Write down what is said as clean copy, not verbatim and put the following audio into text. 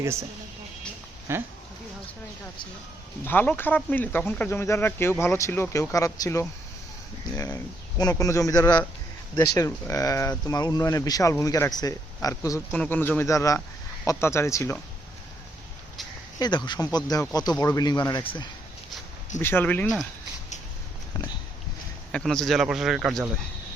গেছে। হ্যাঁ, ভালো খারাপ মিলে তখনকার জমিদাররা কেউ ভালো ছিল, কেউ খারাপ ছিল। কোনো কোনো জমিদাররা দেশের তোমার উন্নয়নে বিশাল ভূমিকা রাখছে, আর কোনো কোনো জমিদাররা অত্যাচারী ছিল। এই দেখো সম্পদ, দেখো কত বড় বিল্ডিং বানিয়ে রাখছে, বিশাল বিল্ডিং না? মানে এখন হচ্ছে জেলা প্রশাসকের কার্যালয়।